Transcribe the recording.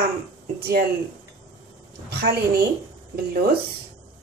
ديال praliné باللوز.